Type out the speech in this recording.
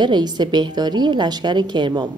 رئیس بهداری لشکر کرمان.